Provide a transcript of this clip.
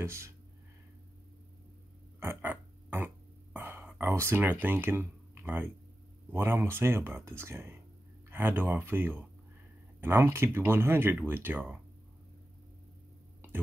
I was sitting there thinking, like, what I'm gonna say about this game? How do I feel? And I'm gonna keep it 100 with y'all. It